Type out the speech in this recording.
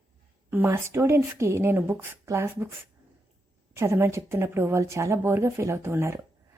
మా స్టూడెంట్స్కి నేను books, class books చదవమని చెప్తున్నప్పుడు వాళ్ళు చాలా బోర్గా ఫీల్ అవుతూ ఉన్నారు.